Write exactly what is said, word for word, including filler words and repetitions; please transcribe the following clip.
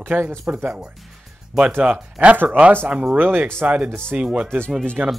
Okay, let's put it that way. But uh, after Us, I'm really excited to see what this movie's gonna